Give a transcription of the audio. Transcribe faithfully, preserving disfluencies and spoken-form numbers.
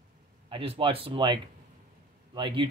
I just watched some like, like